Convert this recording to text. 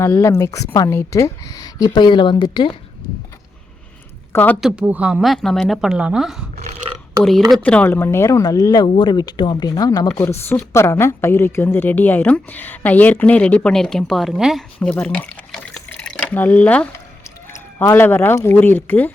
நல்லா மிக்ஸ் பண்ணிவிட்டு இப்போ இதில் வந்துட்டு காற்று போகாமல் நம்ம என்ன பண்ணலான்னா ஒரு 24 மணி நேரம் நல்லா ஊற விட்டுட்டோம் அப்படின்னா நமக்கு ஒரு சூப்பரான பயிறுக்கி வந்து ரெடி ஆயிரும். நான் ஏற்கனவே ரெடி பண்ணியிருக்கேன் பாருங்கள். இங்கே பாருங்கள், நல்லா ஆலோவேரா ஊறி இருக்குது.